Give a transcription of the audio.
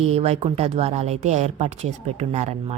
వైకుంఠ ద్వారాలు అయితే ఏర్పాటు చేసి పెట్టున్నారనమాట.